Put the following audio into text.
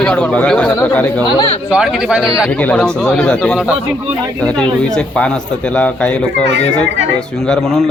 बघा कशा प्रकारे गवर हे केलं जातं, सजवली जाते. त्यासाठी रुईचं एक पान असतं, त्याला काही लोक म्हणजे असं शृंगार म्हणून.